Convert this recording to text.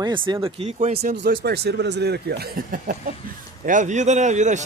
Conhecendo aqui e conhecendo os dois parceiros brasileiros aqui, ó. É a vida, né? A vida.